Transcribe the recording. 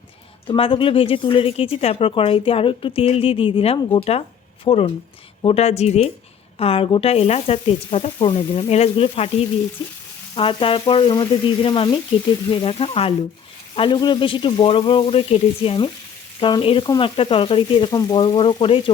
তো মাথাগুলো ভেজে তুলে রেখেছি। তারপর কড়াইতে আরও একটু তেল দিয়ে দিয়ে দিলাম গোটা ফোড়ন, গোটা জিরে আর গোটা এলাচ আর তেজপাতা ফোড়নে দিলাম। এলাচগুলো ফাটিয়ে দিয়েছি। আর তারপর এর মধ্যে দিয়ে দিলাম আমি কেটে ধুয়ে রাখা আলু। আলুগুলো বেশ একটু বড় বড় করে কেটেছি আমি, কারণ এরকম একটা তরকারিতে এরকম বড় বড় করে।